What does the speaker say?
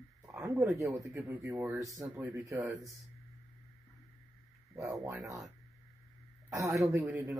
I'm going to go with the Kabuki Warriors simply because, well, why not? I don't think we need